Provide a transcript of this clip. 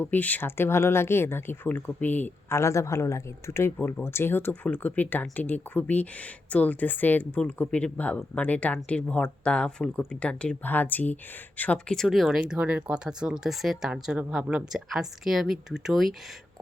ফুলকপির সাথে ভালো লাগে নাকি ফুলকপি আলাদা ভালো লাগে, দুটোই বলবো। যেহেতু ফুলকপির ডাঁটি নিয়ে খুবই চলতেছে, ফুলকপির মানে ডাঁটির ভর্তা, ফুলকপির ডাঁটির ভাজি, সব কিছু নিয়ে অনেক ধরনের কথা চলতেছে, তার জন্য ভাবলাম যে আজকে আমি দুটোই।